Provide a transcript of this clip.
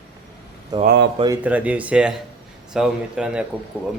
તો આવા પવિત્ર દિવસે સૌ મિત્રોને ખૂબ ખૂબ.